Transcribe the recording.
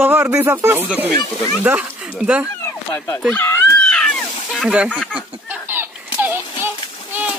Словарный запас. Могу документ показать? Да, да. Да.